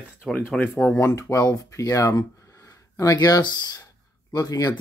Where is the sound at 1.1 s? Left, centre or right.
Left.